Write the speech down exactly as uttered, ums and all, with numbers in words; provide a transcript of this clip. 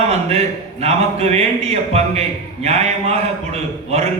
வந்து நமக்கு வேண்டிய பங்கை நியாயமாக கொடு. வரும்.